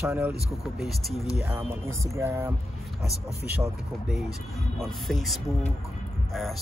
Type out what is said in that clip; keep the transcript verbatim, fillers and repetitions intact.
Channel is Coco Base T V. I'm on Instagram as official Coco Base, on Facebook as